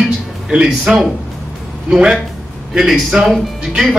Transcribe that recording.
Eleição não é eleição de quem vai.